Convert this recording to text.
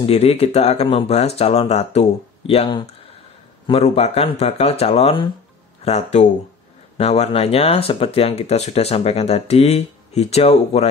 Sendiri kita akan membahas calon ratu yang merupakan bakal calon ratu. Nah, warnanya seperti yang kita sudah sampaikan tadi, hijau.